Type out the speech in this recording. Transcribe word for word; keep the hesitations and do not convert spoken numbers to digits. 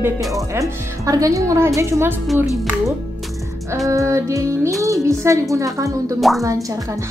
B P O M. Harganya murah aja, cuma sepuluh ribu. Uh, dia ini bisa digunakan untuk melancarkan.